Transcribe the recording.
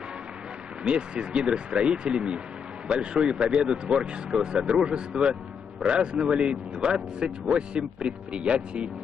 Вместе с гидростроителями большую победу творческого содружества праздновали 28 предприятий